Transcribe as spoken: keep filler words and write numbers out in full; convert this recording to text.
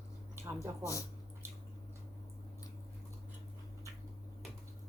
ถามเจ้าของ